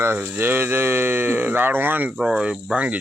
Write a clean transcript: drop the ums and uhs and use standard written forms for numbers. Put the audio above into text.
જેવી જેવી રાડું હોય ને તો એ ભાંગી.